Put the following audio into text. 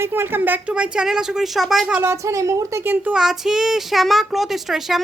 Welcome back to my channel. আশা করি সবাই ভালো আছেন। এই মুহূর্তে কিন্তু আছি শ্যামা ক্লথ স্টোরে। শ্যামা।